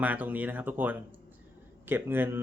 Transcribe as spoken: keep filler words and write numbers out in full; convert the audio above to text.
มาตรงนี้นะครับทุกคน เก็บเงิน